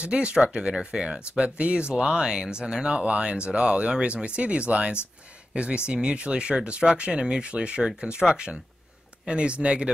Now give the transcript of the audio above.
Destructive interference. But these lines, and they're not lines at all, the only reason we see these lines is we see mutually assured destruction and mutually assured construction. And these negative